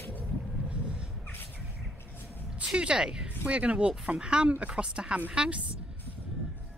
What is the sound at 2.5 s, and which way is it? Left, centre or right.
Speech, right.